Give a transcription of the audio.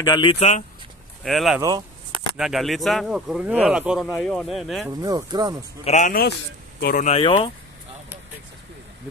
Αγκαλίτσα. Έλα εδώ. Μια αγκαλίτσα. Κορονοϊό, κορονοϊό. Έλα, κοροναϊό, ναι. Κορονοϊό, κράνος. Κράνος, κοροναϊό.